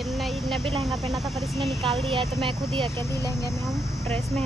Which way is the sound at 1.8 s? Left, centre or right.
Centre.